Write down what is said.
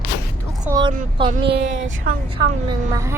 ทุกคนผมมีช่องช่องหนึ่งมาให้